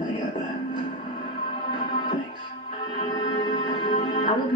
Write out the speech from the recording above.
I got that. Thanks. I won't.